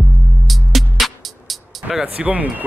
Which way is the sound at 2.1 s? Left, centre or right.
Right.